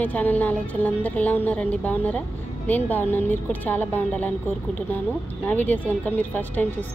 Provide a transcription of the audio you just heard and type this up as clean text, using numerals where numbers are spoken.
Channel నా ఆలోచనలు అందరూ ఎలా ఉన్నారండి? బాగున్నారా? నేను బాగున్నాను. మీరు కూడా చాలా బాగుండాలని కోరుకుంటున్నాను. నా వీడియోస్ కనుక మీరు ఫస్ట్ టైం చూస్తే